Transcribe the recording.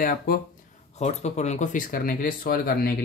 आपको hotspot problem को fix करने के लिए, सॉल्व करने के लिए।